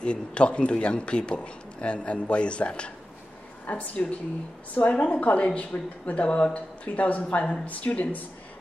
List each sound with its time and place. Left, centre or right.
0.0 s a man's voice: left
3.6 s a man's voice: left